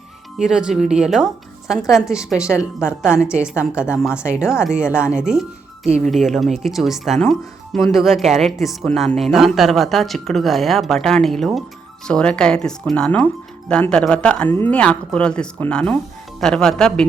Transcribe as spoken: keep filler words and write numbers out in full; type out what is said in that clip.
ఈరోజు వీడియోలో సంక్రాంతి స్పెషల్ భర్త అని చేస్తాం కదా మా సైడు, అది ఎలా అనేది ఈ వీడియోలో మీకు చూపిస్తాను. ముందుగా క్యారెట్ తీసుకున్నాను నేను. దాని తర్వాత చిక్కుడుగాయ, బఠానీలు, సోరకాయ తీసుకున్నాను. దాని తర్వాత అన్ని ఆకుకూరలు తీసుకున్నాను. తర్వాత.